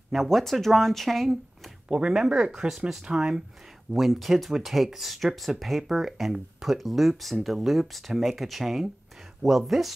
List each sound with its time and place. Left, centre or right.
0.1 s speech: centre
1.9 s speech: centre
3.9 s speech: centre